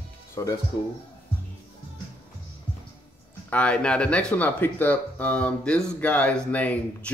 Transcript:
So that's cool. All right, now the next one I picked up, this guy is named